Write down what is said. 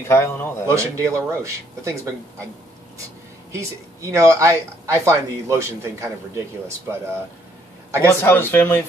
Kyle and all that. Lotion de la Roche. The thing's been... He's, you know, I find the lotion thing kind of ridiculous, but I guess that's how his family.